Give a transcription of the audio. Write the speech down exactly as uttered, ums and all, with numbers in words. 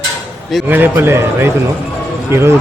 గంగాదేపల్లి రైతును ఈరోజు.